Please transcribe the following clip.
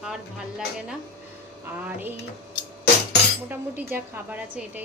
আর ভাল লাগে না। আর এই মোটামুটি যা খাবার আছে এটাই।